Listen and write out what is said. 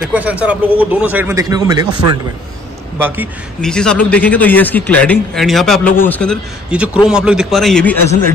Request sensor आप लोगों को दोनों साइड में देखने को मिलेगा फ्रंट में। बाकी नीचे से आप लोग देखेंगे तो ये इसकी क्लैडिंग एंड यहाँ पे आप लोगों को इसके अंदर ये जो क्रोम आप लोग देख पा रहे हैं ये भी एज एन